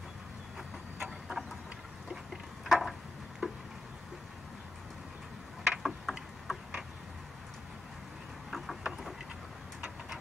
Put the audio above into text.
(no speech)